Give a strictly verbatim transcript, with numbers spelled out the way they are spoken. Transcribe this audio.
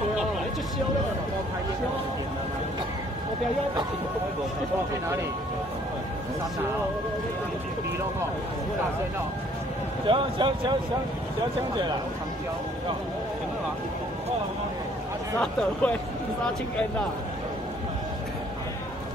就烧了，我不要。去哪里？三拿哦，李龙哦，大仙哦。行行行行行，请者啦。长椒，行了吗？沙德会，沙青烟啦。